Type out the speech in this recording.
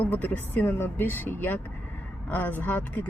Буде розцінено більше як згадки.